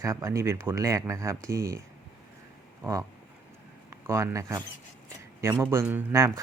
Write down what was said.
ครับ อันนี้เป็นผลแรกนะครับที่ ออก ก่อนนะครับ เดี๋ยวมาเบิ่งน้ำ